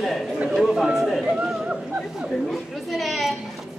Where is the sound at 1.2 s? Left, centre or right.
Centre.